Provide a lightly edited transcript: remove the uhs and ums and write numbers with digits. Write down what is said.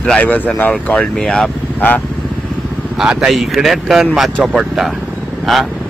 Drivers and all called me up. हा, आता इकडे टर्न मारचो पडटा. हा.